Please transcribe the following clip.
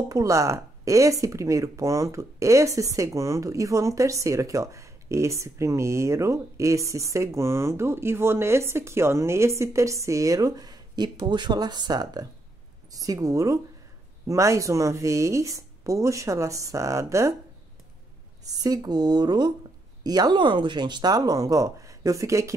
Pular esse primeiro ponto, esse segundo e vou no terceiro aqui, ó. Esse primeiro, esse segundo e vou nesse aqui, ó, nesse terceiro e puxo a laçada. Seguro, mais uma vez, puxo a laçada, seguro e alongo, gente, tá? Alongo, ó. Eu fiquei aqui.